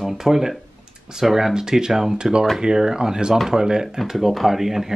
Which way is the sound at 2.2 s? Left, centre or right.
Right.